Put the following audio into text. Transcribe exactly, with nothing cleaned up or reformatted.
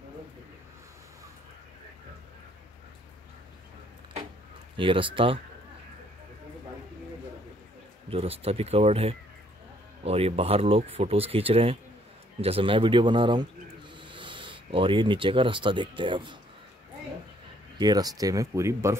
ये रास्ता, जो रास्ता भी कवर्ड है, और ये बाहर लोग फ़ोटोज़ खींच रहे हैं जैसे मैं वीडियो बना रहा हूँ। और ये नीचे का रास्ता देखते हैं अब, ये रास्ते में पूरी बर्फ़।